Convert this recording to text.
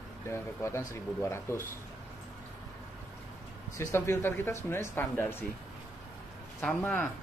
dengan kekuatan 1200. Sistem filter kita sebenarnya standar sih, sama.